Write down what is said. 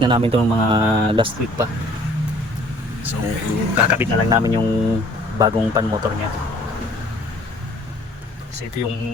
Na namin itong mga last week pa. So kakabit na lang namin yung bagong pan motor niya. So ito yung